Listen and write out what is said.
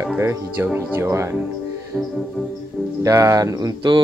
Kehijau-hijauan. Dan untuk